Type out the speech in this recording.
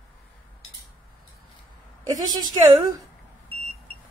If this is you,